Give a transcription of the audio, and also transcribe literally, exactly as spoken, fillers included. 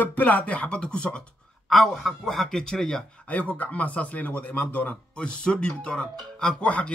Bila hadday xabadda ku socoto caawa, waxaan kuu xaqiijinayaa ayagoo gacmaha saas leyna wada imaan doonaan oo is soo dhiibi doonaan. Aan kuu xaqii.